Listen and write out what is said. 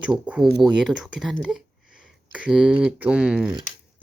좋고 뭐 얘도 좋긴 한데 그 좀.